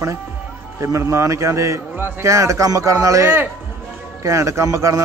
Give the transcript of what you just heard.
اپنے۔ تے میرے نانکیاں دے گھینٹ کم کرن والے، گھینٹ کم کرن۔